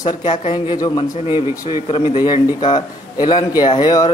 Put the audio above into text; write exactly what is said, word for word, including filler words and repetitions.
Sir, क्या कहेंगे जो मनसे ने विश्व विक्रमी दही हंडी का ऐलान किया है और?